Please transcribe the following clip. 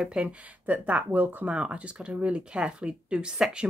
Hoping that that will come out. I just got to really carefully do section.